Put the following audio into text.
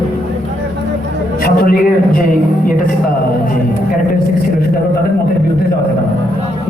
ছাত্রলীগের যে ইয়েটা, যে ক্যারেক্টারিস্টিক্স ছিল, সেটা হলো তাদের মতের বিরুদ্ধে যাওয়া যাবে না।